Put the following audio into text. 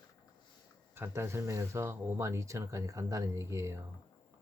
간단히 설명해서 52,000원까지 간다는 얘기예요.